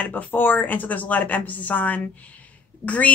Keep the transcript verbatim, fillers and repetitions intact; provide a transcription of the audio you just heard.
Before, and so there's a lot of emphasis on grief.